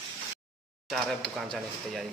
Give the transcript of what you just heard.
जा रहे हैं दुकान जाने की तैयारी।